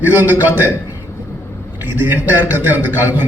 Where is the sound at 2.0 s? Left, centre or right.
Right.